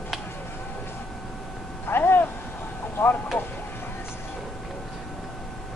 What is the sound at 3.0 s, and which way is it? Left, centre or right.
Vehicle, left.